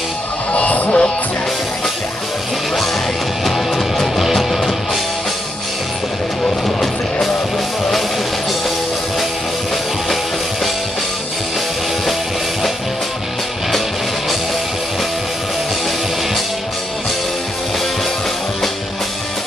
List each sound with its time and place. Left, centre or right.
0.5 s music: left
3.4 s music: centre
6.6 s music: centre